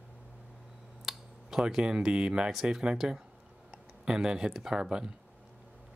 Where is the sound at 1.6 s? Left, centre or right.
Centre.